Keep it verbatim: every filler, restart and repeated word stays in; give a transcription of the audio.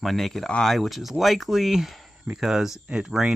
my naked eye, which is likely because it rained.